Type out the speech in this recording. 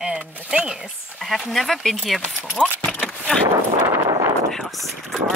And the thing is, I have never been here before. The house, car.